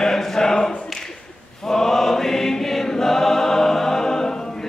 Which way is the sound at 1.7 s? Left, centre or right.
Centre.